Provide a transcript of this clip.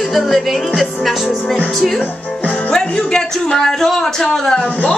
The living this mash was meant to. When you get to my door, tell them.